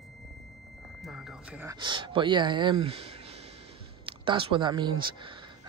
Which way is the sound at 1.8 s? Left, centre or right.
Centre.